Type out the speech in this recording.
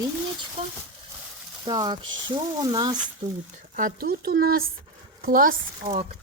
Насіннячко. Так, що у нас тут? А тут у нас клас Акт.